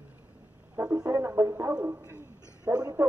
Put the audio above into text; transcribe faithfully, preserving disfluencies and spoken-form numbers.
Tapi saya nak bagi tahu. Saya beritahu.